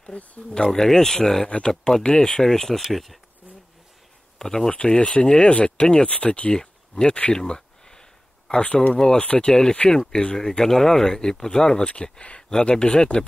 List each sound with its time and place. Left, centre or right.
0.4 s speech: left
0.7 s speech: centre
2.9 s speech: centre
4.4 s speech: centre
4.7 s speech: left
6.5 s speech: centre
7.3 s a sound: centre
8.5 s speech: left
9.2 s speech: left
9.5 s speech: centre
11.9 s speech: left